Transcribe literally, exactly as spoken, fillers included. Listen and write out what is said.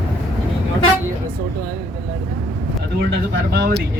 ഇനി ഇങ്ങോട്ട് ഈ റിസോർട്ടുകാർ ഇതെല്ലാം എടുത്ത് അതുകൊണ്ട് അത് പരമാവധി.